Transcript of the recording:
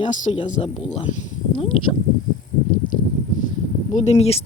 М'ясо я забула. Ну нічого. Будемо їсти.